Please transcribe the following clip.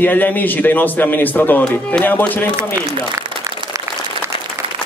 E agli amici dei nostri amministratori. Teniamocele in famiglia.